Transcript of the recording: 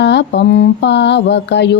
పంపావకయు.